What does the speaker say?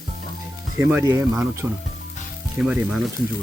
세 마리에 15,000원. 세 마리에 15,000원 주고.